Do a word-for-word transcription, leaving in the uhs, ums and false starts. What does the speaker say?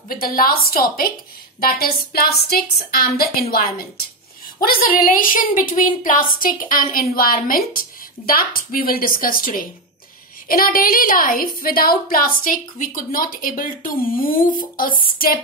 With the last topic, that is plastics and the environment. What is the relation between plastic and environment that we will discuss today? In our daily life, without plastic, we could not able to move a step.